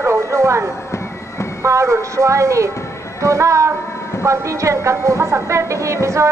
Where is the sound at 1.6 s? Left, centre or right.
Right.